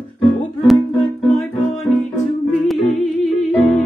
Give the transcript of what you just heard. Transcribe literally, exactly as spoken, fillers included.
Oh, bring back my Bonnie to me.